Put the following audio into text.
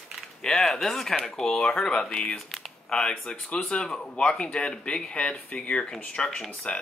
Yeah, this is kind of cool. I heard about these. It's the exclusive Walking Dead Big Head figure construction set.